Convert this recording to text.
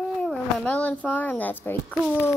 We're my melon farm. That's pretty cool.